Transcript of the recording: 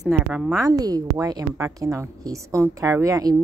Naira Marley while embarking on his own career in